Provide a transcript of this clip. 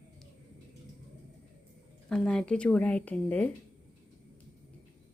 നന്നായിട്ട് ചൂടായിട്ടുണ്ട്.